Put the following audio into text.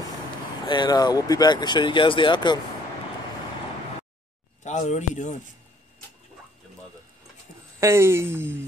And we'll be back to show you guys the outcome. Tyler, what are you doing? Your mother. Hey!